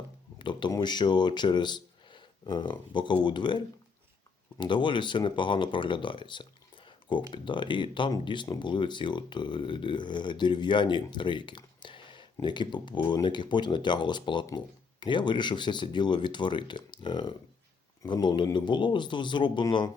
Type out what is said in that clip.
Тобто, тому що через бокову двері доволі все непогано проглядається. Кокпіт, да? І там дійсно були оці от дерев'яні рейки, на яких потім натягувалось полотно. Я вирішив все це діло відтворити. Воно не було зроблено.